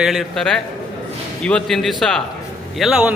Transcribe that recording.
ಹೇಳಿರ್ತಾರೆ. ಇವತ್ತಿನ ದಿವಸ ಎಲ್ಲ ಒಂದು.